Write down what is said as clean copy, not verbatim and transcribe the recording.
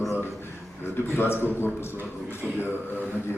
Ради, депутатського корпусу в особі Надії.